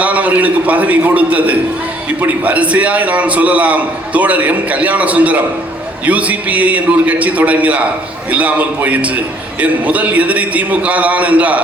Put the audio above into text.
தான் அவர்களுக்கு பதவி கொடுத்தது. இப்படி வரிசையாய் நான் சொல்லலாம். தோழர் எம் கல்யாண சுந்தரம் UCPI என்று ஒரு கட்சி தொடங்கினார், இல்லாமல் போயிற்று. என் முதல் எதிரி திமுக தான் என்றார்.